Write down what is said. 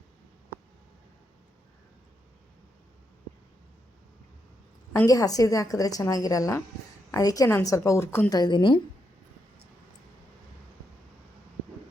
ಹಂಗೆ ಹಸಿದೆ ಹಾಕಿದ್ರೆ ಚೆನ್ನಾಗಿರಲ್ಲ, ಅದಕ್ಕೆ ನಾನು ಸ್ವಲ್ಪ ಹುರ್ಕೊತಾ ಇದ್ದೀನಿ.